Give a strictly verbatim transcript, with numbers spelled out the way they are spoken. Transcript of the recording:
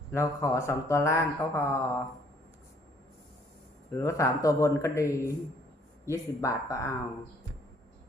เราขอสองตัวล่างก็พอ หรือว่าสามตัวบนก็ดี ยี่สิบบาทก็เอา